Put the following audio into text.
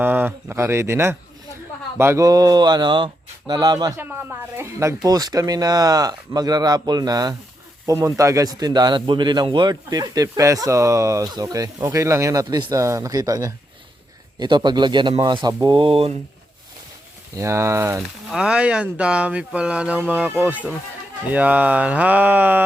Naka-ready na. Bago ano, nalaman, Siya mga mare. Nag-post kami na magrarapol na, pumunta agad sa tindahan at bumili ng worth 50 pesos. Okay. Okay lang yun, at least nakita niya. Ito paglagyan ng mga sabon. Yan. Ay, ang dami pala ng mga customer. Yan.